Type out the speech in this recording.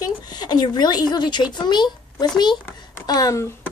And you're really eager to trade with me,